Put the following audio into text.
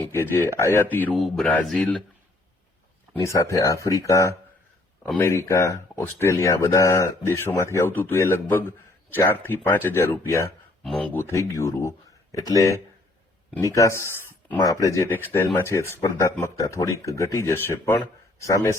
કે જે આયાતી રૂ બ્રાઝિલની સાથે આફ્રિકા, અમેરિકા, ઓસ્ટ્રેલિયા બધા દેશોમાંથી આવતું હતું, એ લગભગ 4થી 5 હજાર રૂપિયા મોંઘું થઈ ગયું રૂ. એટલે નિકાસમાં આપણે જે ટેક્સટાઇલમાં છે સ્પર્ધાત્મકતા થોડીક ઘટી જશે, પણ સામે.